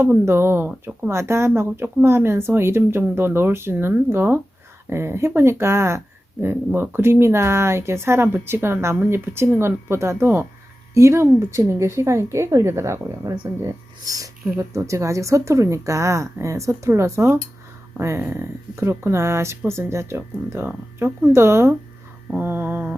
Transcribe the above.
화분도 조금 아담하고 조금 하면서 이름 정도 넣을 수 있는 거, 해보니까 뭐 그림이나 이렇게 사람 붙이거나 나뭇잎 붙이는 것보다도 이름 붙이는 게 시간이 꽤 걸리더라고요. 그래서 이제 그것도 제가 아직 서투르니까, 서툴러서 그렇구나 싶어서 이제 조금 더.